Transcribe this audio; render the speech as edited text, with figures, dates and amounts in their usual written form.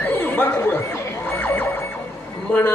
मग पुढं. म्हणा.